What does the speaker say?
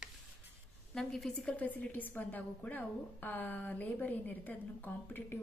ನಮಗೆ physical facilities ಬಂದಾಗೂ ಕೂಡ ಅವು ಲೇಬರ್ ಏನಿರುತ್ತೆ ಅದನ್ನು ಕಾಂಪಿಟೇಟಿವ್.